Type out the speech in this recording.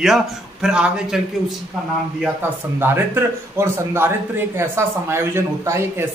दिया, फिर आगे चल के उसी का नाम दिया था संधारित्र। और संधारित्र एक ऐसा समायोजन होता है, एक